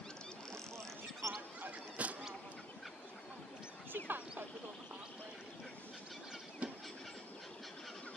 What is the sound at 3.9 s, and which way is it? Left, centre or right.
Fowl, right.